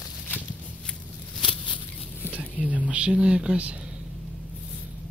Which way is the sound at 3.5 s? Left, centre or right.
Right.